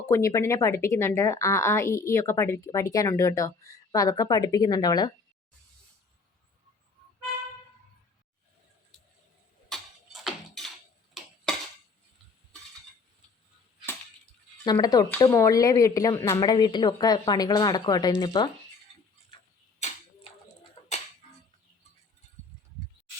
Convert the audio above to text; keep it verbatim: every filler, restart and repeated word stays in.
കുഞ്ഞിപ്പെണ്ണിനെ പഠിപ്പിക്കുന്നുണ്ട്. ആ ആ ഇ ഈ ഒക്കെ പഠി പഠിക്കാനുണ്ട് കേട്ടോ. അപ്പോൾ അതൊക്കെ പഠിപ്പിക്കുന്നുണ്ട് അവൾ. നമ്മുടെ തൊട്ട് മുകളിലെ വീട്ടിലും നമ്മുടെ വീട്ടിലും ഒക്കെ പണികൾ നടക്കും കേട്ടോ ഇന്നിപ്പോൾ.